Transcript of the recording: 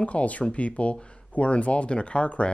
Calls from people who are involved in a car crash.